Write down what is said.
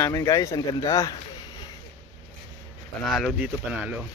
Namin guys, ang ganda. Panalo dito, panalo.